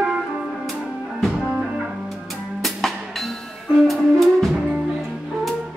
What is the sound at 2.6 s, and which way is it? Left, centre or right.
Drum, centre.